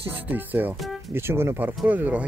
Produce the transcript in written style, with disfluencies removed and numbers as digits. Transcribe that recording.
수도 있어요. 이 친구는 바로 풀어주도록.